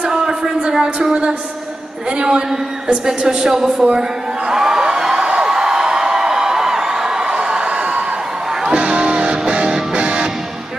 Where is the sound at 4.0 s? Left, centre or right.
Centre.